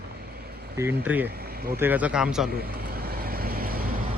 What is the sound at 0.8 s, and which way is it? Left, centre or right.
Speech, centre.